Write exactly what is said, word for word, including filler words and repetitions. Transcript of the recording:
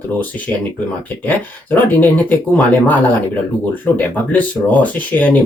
သူတို့ဆယ့်ရှစ်ရက်နေ့တွေ့မှာဖြစ်တယ်ဆိုတော့ဒီနေ့နှစ်သစ်ကူးမှာလည်းမအလကနေပြီးတော့လူကိုလွှတ်တယ်ဘာဖြစ်လဲဆိုတော့ဆယ့်ရှစ်ရက်နေ့။